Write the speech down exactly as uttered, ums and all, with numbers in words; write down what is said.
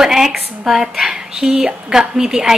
X, but he got me the